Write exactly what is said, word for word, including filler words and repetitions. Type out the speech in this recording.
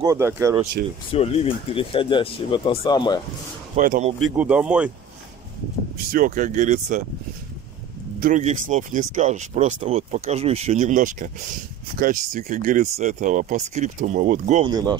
Года, короче, все, ливень переходящий в это самое. Поэтому бегу домой. Все, как говорится, других слов не скажешь. Просто вот покажу еще немножко в качестве, как говорится, этого постскриптума. Вот говны наши.